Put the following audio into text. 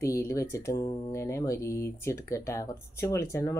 തീയിൽ വെച്ചിട്ട് ഇങ്ങനെ മൊരിച്ചെടുക്കട്ടാ. കുറച്ച് വെളിച്ചെണ്ണ.